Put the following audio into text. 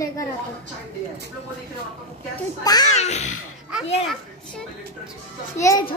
लेकर आता हूँ। ये।